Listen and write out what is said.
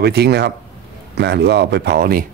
ไปทิ้งนะครับ นะหรือว่าเอาไปเผานี่